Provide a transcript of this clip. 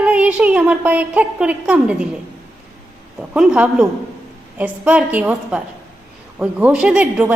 এসেই আমার পায়ে খ্যাক করে কামড়ে দিলে। তখন ভাবলুম, এসপার কি ওসপার, ওই ঘোষেদের ডোবা।